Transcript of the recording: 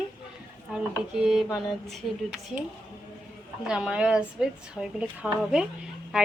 আর ওদিকে বানাচ্ছি লুচি, জামাইও আসবে, সবাই মিলে খাওয়া হবে। আর